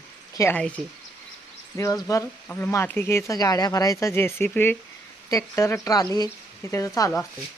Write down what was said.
खेळायची. दिवसभर आपलं माती घ्यायचं, गाड्या भरायचं, JCB, tractor, trolley हे त्याचं चालू असते.